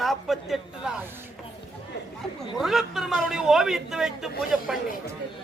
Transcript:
48 நாள் முருகப்பெருமானுடைய ஓவியத்தை வைத்து பூஜை பண்ணி.